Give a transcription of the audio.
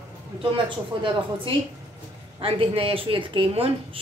نتوما تشوفوا دابا خوتي، عندي هنايا شوية الكيمون.